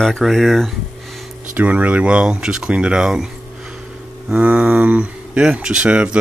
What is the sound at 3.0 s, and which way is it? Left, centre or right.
Speech, centre.